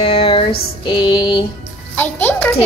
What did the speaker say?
There's a I think there's